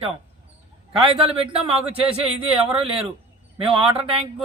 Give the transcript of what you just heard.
కాగితాలు పెట్టినా మాకు చేసే ఇది ఎవరూ లేరు. మేము వాటర్ ట్యాంక్.